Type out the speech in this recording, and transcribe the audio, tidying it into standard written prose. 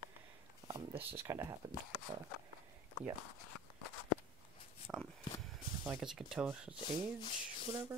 This just kind of happened. Yeah. So I guess you could tell us its age, whatever.